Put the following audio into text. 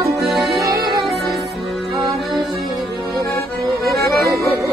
Мейірімсіз соққаны жүректің.